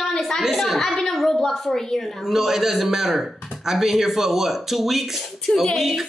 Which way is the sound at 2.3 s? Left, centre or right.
Centre.